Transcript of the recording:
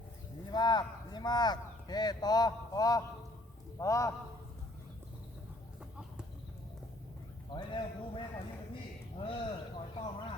ดีมากดีมากโอเคต่อต่อ ต่อ ถอยเร็วภูเมฆถอยนี่กับพี่เออถอยต่อมา